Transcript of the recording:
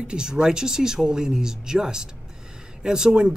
He's righteous, he's holy, and he's just. And so when